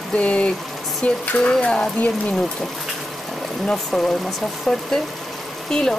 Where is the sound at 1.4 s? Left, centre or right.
Centre.